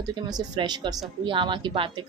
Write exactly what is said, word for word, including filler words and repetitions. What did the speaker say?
कि मैं उसे फ्रेश कर सकूँ, यहाँ वहाँ की बातें।